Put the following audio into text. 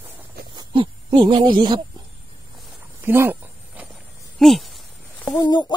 นี่แม่นอีหลีครับ พี่น้อง นี่ โอ้ย ยกม